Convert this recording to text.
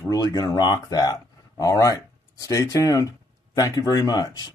Really going to rock that. All right, stay tuned. Thank you very much.